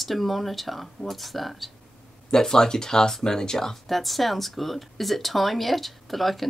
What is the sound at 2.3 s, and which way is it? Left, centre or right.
Speech, centre.